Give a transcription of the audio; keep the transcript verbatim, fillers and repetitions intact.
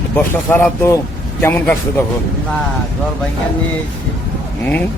বর্ষা ছাড়া তো কেমন কাটছে তখন? না, ঘর ভাঙ্গা নিয়ে এসেছি। হুম।